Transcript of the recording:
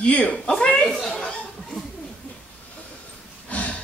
You, okay?